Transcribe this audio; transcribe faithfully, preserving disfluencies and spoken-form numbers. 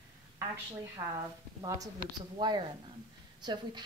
actually have lots of loops of wire in them. So if we